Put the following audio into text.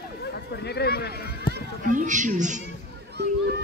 Kacper, nie graj mu jak Bluetooth.